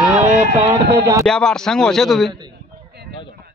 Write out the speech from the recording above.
व्यापार संघ हो तो भी।